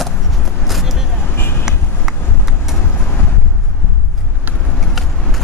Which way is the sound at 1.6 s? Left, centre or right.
Centre.